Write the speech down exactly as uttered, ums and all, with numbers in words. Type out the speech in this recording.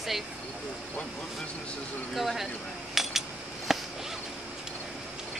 Safe. What, what business is it of yours Go ahead. anyway?